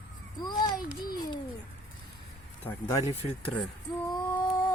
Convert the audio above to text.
Стой, Так, далі фільтри. Стой.